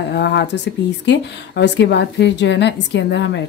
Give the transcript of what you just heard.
हाथों से पीस के, और उसके बाद फिर जो है ना इसके अंदर हम ऐड।